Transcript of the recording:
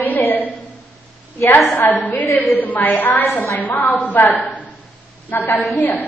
Read it. Yes, I read it with my eyes and my mouth, but not coming here.